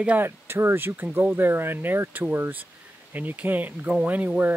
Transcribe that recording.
They got tours, you can go there on their tours, and you can't go anywhere.